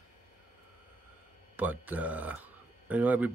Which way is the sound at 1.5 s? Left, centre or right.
Centre.